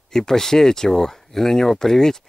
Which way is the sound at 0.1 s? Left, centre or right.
Centre.